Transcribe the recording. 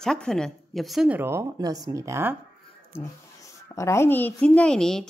자크는 옆선으로 넣었습니다. 라인이 뒷라인이.